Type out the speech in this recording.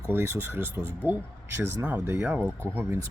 Коли Ісус Христос був, чи знав диявол, кого Він